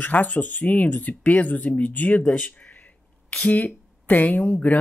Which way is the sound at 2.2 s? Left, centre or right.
Left.